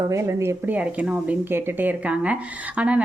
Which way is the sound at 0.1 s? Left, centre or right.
Right.